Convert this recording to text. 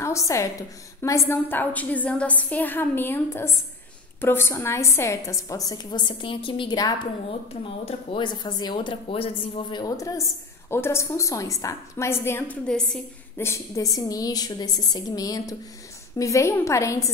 Certo, mas não está utilizando as ferramentas profissionais certas. Pode ser que você tenha que migrar para uma outra coisa, fazer outra coisa, desenvolver outras funções, tá? Mas dentro desse nicho, desse segmento. Me veio um parênteses.